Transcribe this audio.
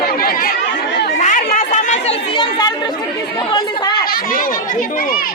Sir, మా సమస్యలు CM sir దృష్టికి తీసుకోండి సార్.